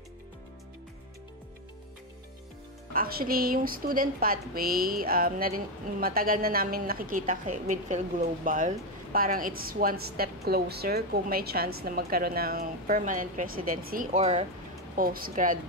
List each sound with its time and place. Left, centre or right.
2.9 s speech: right